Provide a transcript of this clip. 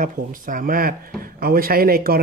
ครับผมสามารถเอาไว้ใช้ในกร